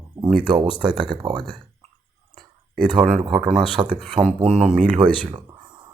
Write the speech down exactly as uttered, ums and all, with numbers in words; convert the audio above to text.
মৃত অবস্থায় তাকে পাওয়া যায়। এ ধরনের ঘটনার সাথে সম্পূর্ণ মিল হয়েছিল।